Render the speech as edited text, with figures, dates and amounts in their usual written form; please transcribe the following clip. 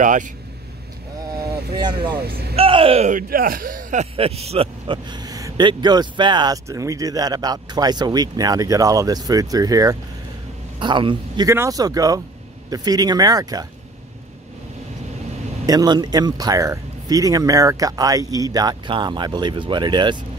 Josh? $300. Oh, Josh. It goes fast, and we do that about twice a week now to get all of this food through here. You can also go to Feeding America, Inland Empire, feedingamericaie.com, I believe is what it is.